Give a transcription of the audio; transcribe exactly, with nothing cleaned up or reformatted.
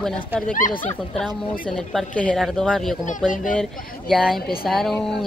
Buenas tardes, aquí los encontramos en el Parque Gerardo Barrio. Como pueden ver, ya empezaron.